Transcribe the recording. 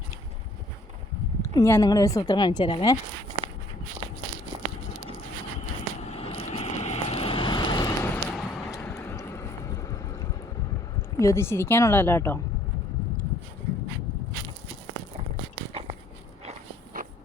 ഞാൻ നിങ്ങളൊരു സൂത്രം കാണിച്ചു തരാമേ. ജ്യോതി ചിരിക്കാനുള്ളതല്ല കേട്ടോ.